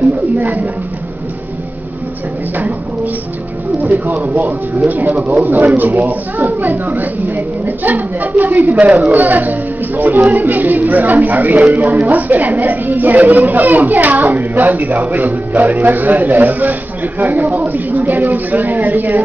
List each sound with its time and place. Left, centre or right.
0.4 s speech: right
3.7 s speech: right